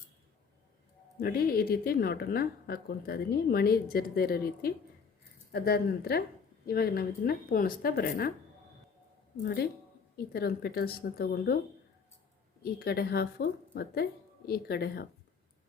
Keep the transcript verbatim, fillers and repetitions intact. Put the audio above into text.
ನೋಡಿ, ಈ ರೀತಿ ನಾಟನ್ನು ಹಾಕ್ಕೊತಾ ಇದ್ದೀನಿ, ಮಣಿ ಜರಿದೇ ಇರೋ ರೀತಿ. ಅದಾದ ನಂತರ ಇವಾಗ ನಾವು ಇದನ್ನು ಪೋಣಿಸ್ತಾ ಬರೋಣ. ನೋಡಿ, ಈ ಥರ ಒಂದು ಪೆಟಲ್ಸ್ನ ತಗೊಂಡು ಈ ಕಡೆ ಹಾಫು ಮತ್ತು ಈ ಕಡೆ ಹಾಫ್.